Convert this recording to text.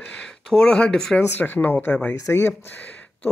थोड़ा सा डिफरेंस रखना होता है भाई, सही है। तो।